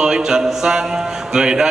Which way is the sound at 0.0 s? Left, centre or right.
Centre.